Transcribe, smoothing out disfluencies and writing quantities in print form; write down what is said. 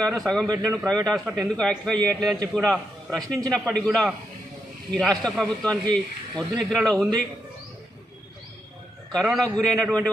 గారు సగం బెడ్లను private hospital ఎందుకు యాక్టివై చేయట్లేదని చెప్పి కూడా ప్రశ్నించినప్పటికీ కూడా ఈ రాష్ట్ర ప్రభుత్వానికి మొద్దు నిద్రలో ఉంది. కరోనా గురైనటువంటి.